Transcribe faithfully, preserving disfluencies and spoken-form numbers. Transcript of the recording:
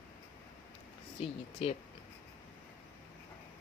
สี่เจ็ด